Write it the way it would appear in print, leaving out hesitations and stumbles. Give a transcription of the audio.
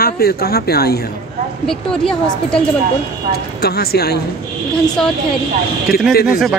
कहाँ पे आई हैं आप? Victoria hospital Jabalpur. कहाँ से आई हैं? घनसौर खैरी। कितने दिनों से?